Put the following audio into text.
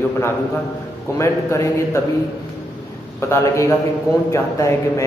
बना दूंगा। कमेंट करेंगे तभी पता लगेगा कि कौन चाहता है कि मैं।